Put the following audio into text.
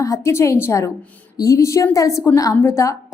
హత్య చేయించారు. ఈ విషయం తెలుసుకున్న అమృత.